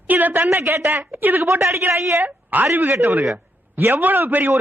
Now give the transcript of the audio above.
இத தன்னை கேட்டேன், இதுக்கு போட்டு அடிக்கிறாங்க. அறிவு கெட்டவனுங்க, எவ்வளவு பெரிய ஒரு